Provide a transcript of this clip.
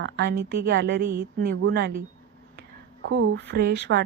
आणि ती गॅलरीत निघून आली. खूप फ्रेश वाट.